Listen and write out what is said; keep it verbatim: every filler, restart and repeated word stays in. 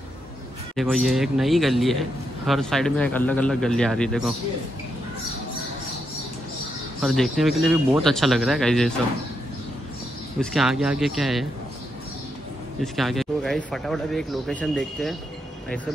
देखो ये एक नई गली है, हर साइड में एक अलग अलग गली आ रही है देखो, और देखने के लिए भी बहुत अच्छा लग रहा है गाइस ये सब। उसके आगे आगे क्या है इसके आगे? तो गाइस फटाफट अभी एक लोकेशन देखते हैं। ऐसे।